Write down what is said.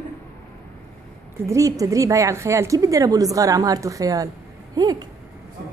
تدريب تدريب هاي على الخيال، كيف بتدربوا الصغار على مهارة الخيال؟ هيك.